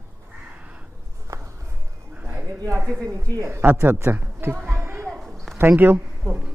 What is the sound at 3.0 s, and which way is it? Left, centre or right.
Speech, right.